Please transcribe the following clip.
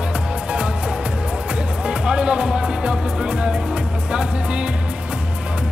Jetzt alle noch einmal bitte auf die Bühne, das ganze Team.